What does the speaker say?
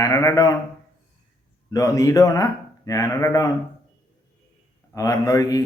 ഞാനാടാ Don. നീ ഡോണാ, ഞാനാടാ Don. ആ പറഞ്ഞ വഴിക്ക്.